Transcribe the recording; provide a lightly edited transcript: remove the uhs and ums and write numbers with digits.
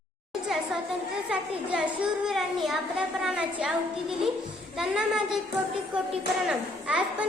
स्वातंत्र्यासाठी ज्या शूरवीरांनी आपल्या प्राणाची आहुती दिली, त्यांना माझे कोटी कोटी प्रणाम. आज पण.